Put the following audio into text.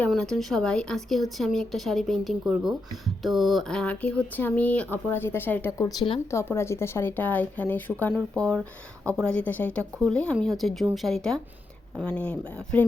কেমন আছেন সবাই? আজকে হচ্ছে আমি একটা শাড়ি পেন্টিং করব। তো আগে হচ্ছে আমি অপরাজিতা শাড়িটা করছিলাম। তো অপরাজিতা শাড়িটা এখানে শুকানোর পর অপরাজিতা শাড়িটা খুলে আমি হচ্ছে জুম শাড়িটা মানে ফ্রেম।